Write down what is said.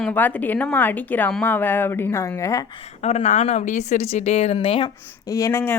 அங்கே பார்த்துட்டு என்னம்மா அடிக்கிற அம்மாவை அப்படின்னாங்க. அப்புறம் நானும் அப்படியே சிரிச்சுட்டே இருந்தேன். என்னங்க.